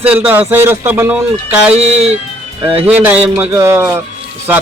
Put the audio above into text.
असेल तर असाही रस्ता बनवून काही हे नाही मग.